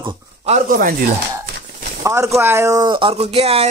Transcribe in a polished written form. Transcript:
अर्को भान्जी ल, अर्को आयो, अर्को के आयो?